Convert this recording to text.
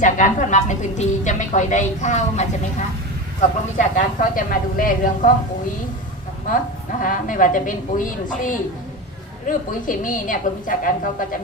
ชาการส่วนมากในพื้นที่จะไม่ค่อยได้เข้ามาใช่ไหมคะก็กรมวิชาการเขาจะมาดูแลเรื่องของปุ๋ยทั้งหมดนะคะ ไม่ว่าจะเป็นปุ๋ยอินทรีย์ หรือปุ๋ยเคมีเนี่ยกรมวิชาการเขาก็จะ